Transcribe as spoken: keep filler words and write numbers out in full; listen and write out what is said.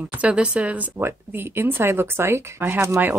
So this is what the inside looks like. I have my